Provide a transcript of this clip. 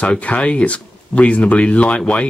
Okay, it's reasonably lightweight.